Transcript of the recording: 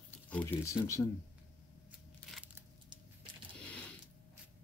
O.J. Simpson.